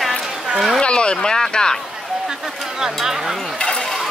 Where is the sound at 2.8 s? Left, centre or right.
Centre.